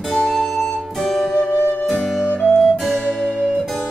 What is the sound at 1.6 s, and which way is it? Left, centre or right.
Music, left.